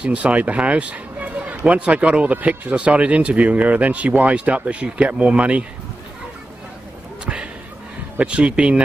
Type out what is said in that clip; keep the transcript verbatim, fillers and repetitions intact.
Inside the house. Once I got all the pictures, I started interviewing her. Then she wised up that she could get more money. But she'd been